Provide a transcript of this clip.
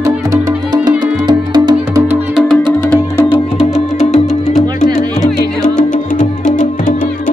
Fuerte.